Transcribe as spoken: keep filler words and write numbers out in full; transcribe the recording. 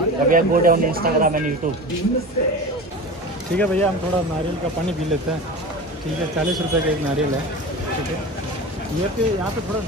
We are good on Instagram and YouTube. ठीक है भैया, हम थोड़ा नारियल का पानी पी लेते हैं। ठीक है, चालीस रुपये का एक नारियल है। ठीक है, ये पे यहाँ पे थोड़ा।